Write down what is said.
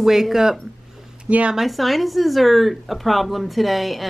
Wake up. Yeah, my sinuses are a problem today.